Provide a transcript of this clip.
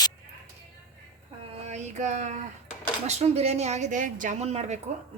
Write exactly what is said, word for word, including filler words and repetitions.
ಈಗ ಮಶ್ರೂಮ್ ಬಿರಿಯಾನಿ ಆಗಿದೆ, ಜಾಮೂನ್ ಮಾಡಬೇಕು.